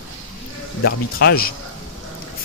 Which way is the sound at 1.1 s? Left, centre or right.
Left.